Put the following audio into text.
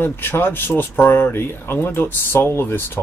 Charge source priority, I'm going to do it solar this time.